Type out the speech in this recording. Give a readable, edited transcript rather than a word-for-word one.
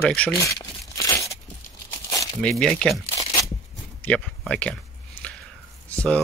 Actually, maybe I can. Yep, I can. So.